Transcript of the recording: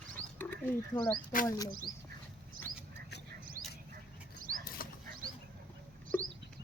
એ થોડોક તોડ લેજો.